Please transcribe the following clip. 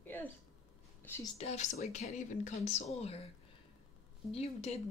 Yes. She's deaf, so I can't even console her. You did.